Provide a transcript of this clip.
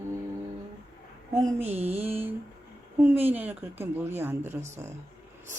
홍미인에는 그렇게 물이 안 들었어요.